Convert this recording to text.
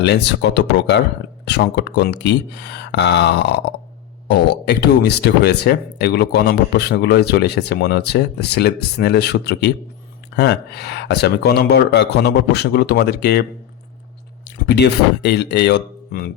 Lens কত প্রকার, সংকট কোণ কি? ও একটু মিস্টেক হয়েছে, এগুলো ক নম্বর প্রশ্নগুলোই চলে এসেছে মনে হচ্ছে। স্নেলের সূত্র কি? হ্যাঁ, আচ্ছা, আমি খ নম্বর প্রশ্নগুলো তোমাদেরকে পিডিএফ এই এই।